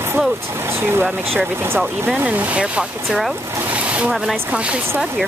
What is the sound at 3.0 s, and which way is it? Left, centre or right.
Speech, centre.